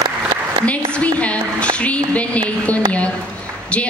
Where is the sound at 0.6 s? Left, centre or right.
Centre.